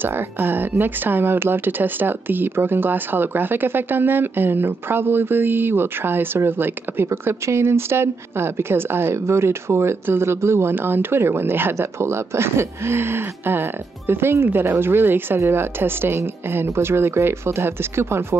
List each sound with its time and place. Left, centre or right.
0.0 s speech: right